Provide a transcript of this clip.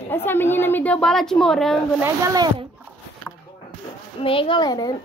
Essa menina me deu bala de morango, né, galera? Né, galera?